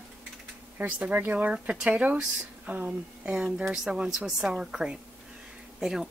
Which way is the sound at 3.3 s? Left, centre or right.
Centre.